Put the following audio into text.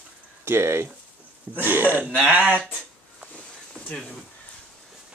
Gay. Gay. Not. Dude.